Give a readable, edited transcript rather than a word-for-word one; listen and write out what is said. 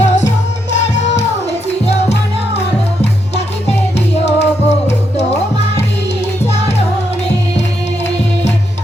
সুন্দর চির মনোহর, থাকিতে দিও গো তোমারি চরণে।